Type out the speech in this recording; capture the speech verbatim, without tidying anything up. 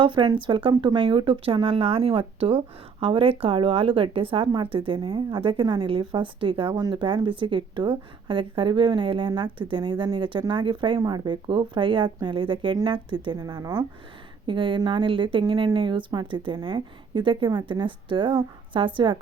Hello friends, welcome to my YouTube channel. ನಾನಿವತ್ತು ಅವರೆಕಾಳು ಆಲೂಗಡ್ಡೆ ಸಾರು ಮಾಡ್ತಿದ್ದೇನೆ. ಅದಕ್ಕೆ ನಾನಿಲ್ಲಿ ಫಸ್ಟ್ ಈಗ ಒಂದು ಪ್ಯಾನ್ ಬಿಸಿಗಿಟ್ಟು ಅದಕ್ಕೆ ಕರಿಬೇವಿನ ಎಲೆಯನ್ನು ಹಾಕ್ತಿದ್ದೇನೆ. ಇದನ್ನೀಗ ಚೆನ್ನಾಗಿ ಫ್ರೈ ಮಾಡಬೇಕು. ಫ್ರೈ ಆದಮೇಲೆ ಇದಕ್ಕೆ ಎಣ್ಣೆ ಹಾಕ್ತಿದ್ದೇನೆ ನಾನು. ಈಗ ನಾನಿಲ್ಲಿ ತೆಂಗಿನೆಣ್ಣೆ ಯೂಸ್ ಮಾಡ್ತಿದ್ದೇನೆ. ಇದಕ್ಕೆ ಮತ್ತು ನೆಕ್ಸ್ಟ್ ಸಾಸಿವೆ ಹಾಕ್.